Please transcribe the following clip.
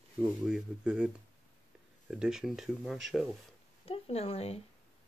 He will be a good addition to my shelf. Definitely.